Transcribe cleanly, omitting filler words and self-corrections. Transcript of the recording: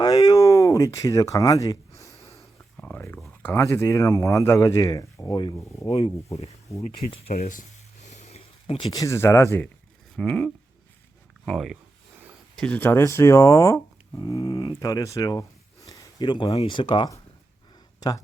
아유, 우리 치즈 강아지. 아이고, 강아지도 이래는 못한다, 그지? 어이구, 어이구, 그래. 우리 치즈 잘했어. 뭉치 치즈 잘하지? 응? 어이구. 치즈 잘했어요. 잘했어요. 이런 고양이 있을까? 자.